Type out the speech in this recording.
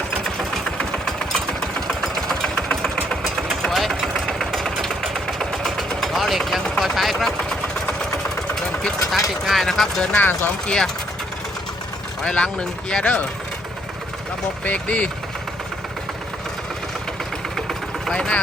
สวย ล้อเหล็กยังพอใช้ครับ เครื่องฟิตสตาร์ทติดง่ายนะครับ เดินหน้า 2 เกียร์ ถอยหลัง 1 เกียร์เด้อ ระบบเบรกดี ไฟหน้า